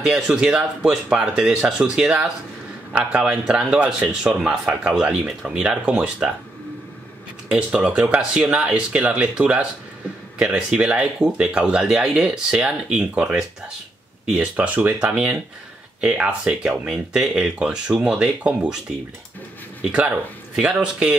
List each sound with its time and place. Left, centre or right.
0.0 s a man's voice: centre
7.4 s a man's voice: centre